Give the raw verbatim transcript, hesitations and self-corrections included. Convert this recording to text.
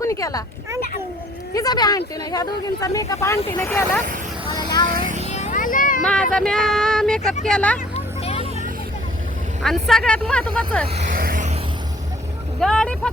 कोणी केला? हिचा बी आंटीनं. ह्या दोघींचा मेकअप आंटीनं केला, माझा म्या मेकअप केला. आणि सगळ्यात महत्वाचं, गाडी फक्त.